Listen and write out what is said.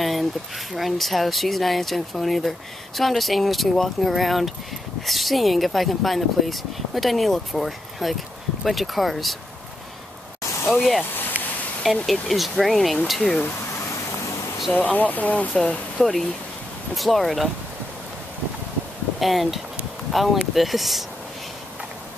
And the friend's house, she's not answering the phone either. So I'm just aimlessly walking around, seeing if I can find the place. What do I need to look for? Like, a bunch of cars. Oh yeah, and it is raining too. So I'm walking around with a hoodie in Florida, and I don't like this.